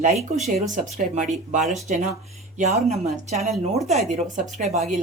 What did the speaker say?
Like, share, subscribe ಮಾಡಿ. ಭಾಳಷ್ಟು ಜನ ಯಾರು ನಮ್ಮ ಚಾನಲ್ ನೋಡ್ತಾ ಇದ್ದೀರೋ ಸಬ್ಸ್ಕ್ರೈಬ್ ಆಗಿಲ್ಲ.